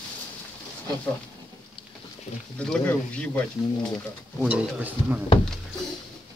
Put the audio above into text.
Скота. Предлагаю въебать Не надо. Волка. Ой, я их поснимаю.